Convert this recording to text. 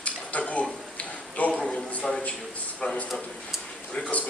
Таку добру, я не знаю, чи як правильно сказати, приказку.